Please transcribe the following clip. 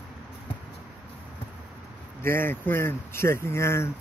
Dan Quinn checking in.